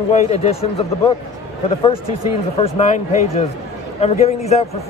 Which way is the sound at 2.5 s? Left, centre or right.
Centre.